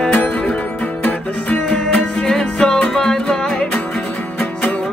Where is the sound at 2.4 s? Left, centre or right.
Left.